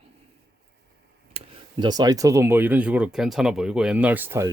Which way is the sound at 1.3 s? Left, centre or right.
Centre.